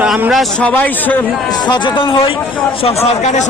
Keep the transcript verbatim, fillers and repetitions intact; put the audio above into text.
আমরা সবাই সচেতন হই, সরকারের।